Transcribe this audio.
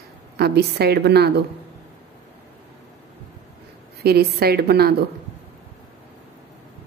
अब इस साइड बना दो, फिर इस साइड बना दो।